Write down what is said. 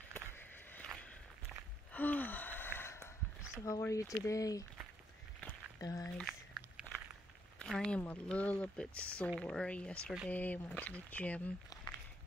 So how are you today, guys? I am a little bit sore. Yesterday I went to the gym.